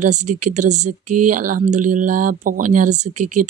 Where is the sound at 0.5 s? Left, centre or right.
Right.